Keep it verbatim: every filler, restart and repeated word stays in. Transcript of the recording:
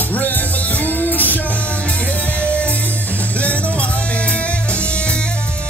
Revolution, yeah. Leno.